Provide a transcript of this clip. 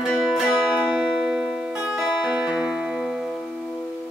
(no speech)